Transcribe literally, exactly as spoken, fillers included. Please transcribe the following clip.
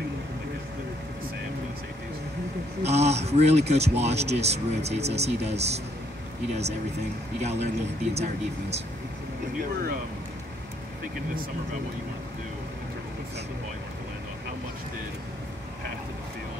Like the, the Sams and the safeties? Uh, really, Coach Wash just rotates us. He does, he does everything. You gotta learn the, the entire defense. When you were um, thinking this summer about what you wanted to do in terms of what side of the ball you wanted to land on, how much did path to the field